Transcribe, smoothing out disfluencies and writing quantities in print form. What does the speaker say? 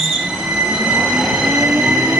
(no speech)